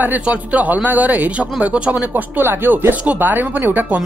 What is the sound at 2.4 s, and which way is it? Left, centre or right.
Speech, right.